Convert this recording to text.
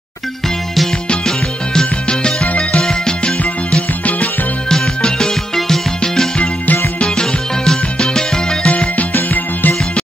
(no speech)